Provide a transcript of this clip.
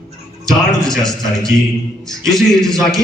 దాడులు చేస్తానికి. You see, it is again.